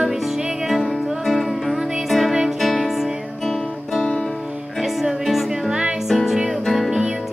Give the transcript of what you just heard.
Sobre chegar no topo do mundo e saber que venceu. É sobre escalar e sentir o caminho.